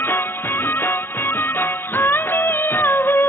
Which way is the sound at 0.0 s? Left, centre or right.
Left.